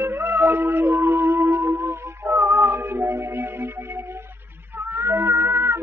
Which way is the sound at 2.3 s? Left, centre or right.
Right.